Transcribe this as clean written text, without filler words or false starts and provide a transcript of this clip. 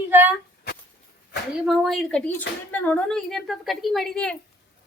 ಈಗ ಅಯ್ಯ ಮಾವ, ಇದು ಕಟ್ಗಿ ಚಲೋ ಇಲ್ಲ ನೋಡೋನು. ಇದೆಂತದ್ ಕಟ್ಗಿ ಮಾಡಿದೆ?